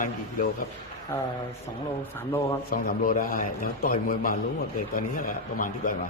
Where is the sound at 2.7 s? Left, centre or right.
Left.